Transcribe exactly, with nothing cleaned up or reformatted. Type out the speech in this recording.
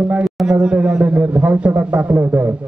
संघाचं त्याच्यामध्ये निर्धाव षटक टाकलं होतं.